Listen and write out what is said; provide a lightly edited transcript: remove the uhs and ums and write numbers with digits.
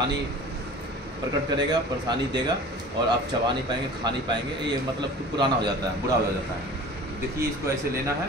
प्रकट करेगा, परेशानी देगा और आप चबा नहीं पाएंगे, खा नहीं पाएंगे। ये मतलब कि पुराना हो जाता है, बूढ़ा हो जाता है। देखिए इसको ऐसे लेना है।